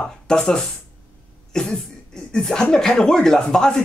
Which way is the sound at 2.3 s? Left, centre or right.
Centre.